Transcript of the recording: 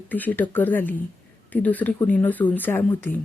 व्यक्तीशी टक्कर झाली. ती दुसरी कुणी नसून सॅम होती.